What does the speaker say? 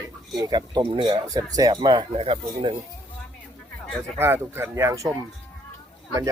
นี่ครับต้มเนื้อแซ่บๆมานะครับถุงหนึ่ง เดี๋ยวจะพาทุกท่านย่างชม บรรยา